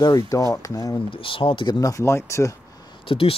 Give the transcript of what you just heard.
Very dark now, and it's hard to get enough light to do.